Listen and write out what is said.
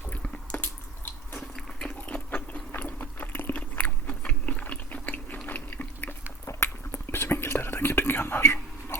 Bizim İngiltere'deki dükkanlar.